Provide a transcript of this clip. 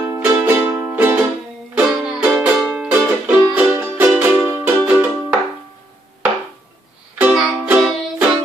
하나, 둘, 셋.